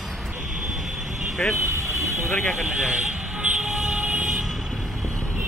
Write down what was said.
फिर उधर क्या करने जाएगा?